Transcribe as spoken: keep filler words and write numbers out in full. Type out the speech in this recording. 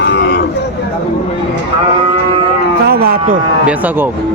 তাও বাহাত্তর। বেচা কম।